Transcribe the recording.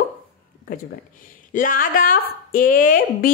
ఇక్కడ చూడండి, log of AB.